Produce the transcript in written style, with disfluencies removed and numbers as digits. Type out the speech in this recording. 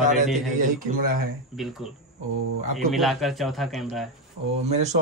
Ready है, यही camera है। बिल्कुल। ओ आपको मिलाकर चौथा कैमरा है। ओ मेरे।